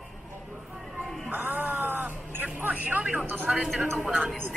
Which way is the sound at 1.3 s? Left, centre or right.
Right.